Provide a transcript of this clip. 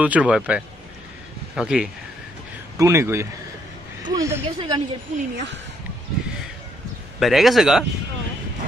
প্রচুর ভয় পায়। রকি টুনি কই? টুনি তো গেছে গা নিজের পুনি নিয়া। বাইরে গেছে গা।